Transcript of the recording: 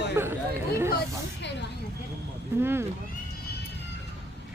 હમ.